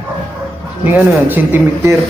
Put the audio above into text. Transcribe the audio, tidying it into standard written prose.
Yung ano yan, centimeter.